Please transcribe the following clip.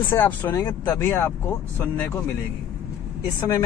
से आप सुनेंगे तभी आपको सुनने को मिलेगी। इस समय।